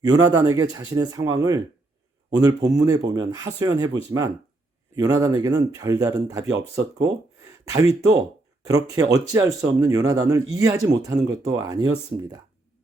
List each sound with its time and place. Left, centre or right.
0.0 s speech: centre
7.6 s speech: centre